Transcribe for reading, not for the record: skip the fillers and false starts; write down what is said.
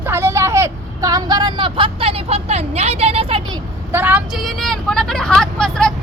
झालेले आहेत कामगारांना फक्त आणि फक्त न्याय देण्यासाठी. तर आमची युनियन कोणाकडे हात पसरत.